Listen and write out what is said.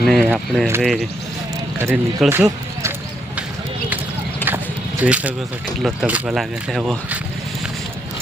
અને આપણે હવે ઘરે નીકળશું. જોઈ શકો છો કેટલો તડકો લાગે છે એવો.